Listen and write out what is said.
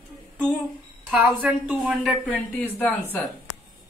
2220 is the answer.